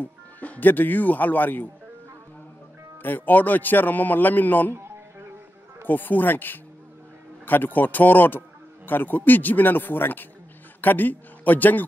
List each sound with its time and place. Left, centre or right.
0.0 s speech: left
3.0 s a man's voice: left
5.9 s a man's voice: left